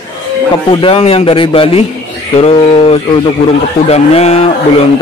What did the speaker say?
Kepudang yang dari Bali. Terus untuk burung kepudangnya belum.